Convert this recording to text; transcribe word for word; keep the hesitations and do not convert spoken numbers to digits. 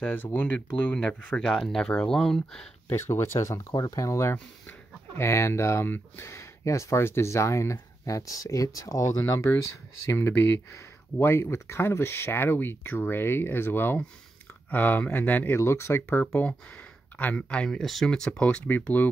Says Wounded Blue, never forgotten, never alone. Basically what it says on the quarter panel there. And um, yeah, as far as design, that's it. All the numbers seem to be white with kind of a shadowy gray as well. Um, and then it looks like purple. I'm, I assume it's supposed to be blue.